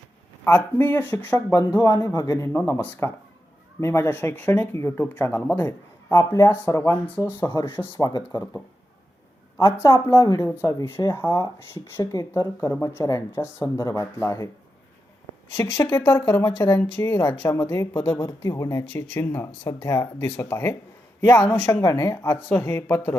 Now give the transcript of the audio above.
आत्मीय शिक्षक बंधू आणि भगिनींनो, नमस्कार. मी माझ्या शैक्षणिक यूट्यूब चॅनलमध्ये आपल्या सर्वांचं सहर्ष स्वागत करतो. आजचा आपला व्हिडिओचा विषय हा शिक्षकेतर कर्मचाऱ्यांच्या संदर्भातला आहे. शिक्षकेतर कर्मचाऱ्यांची राज्यामध्ये पदभरती होण्याचे चिन्ह सध्या दिसत आहे. या अनुषंगाने आजचं हे पत्र.